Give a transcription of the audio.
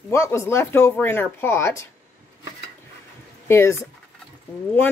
What was left over in our pot is 1